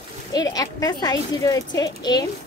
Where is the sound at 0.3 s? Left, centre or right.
Centre.